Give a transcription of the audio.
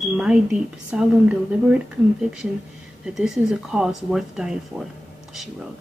My deep, solemn, deliberate conviction that this is a cause worth dying for, she wrote.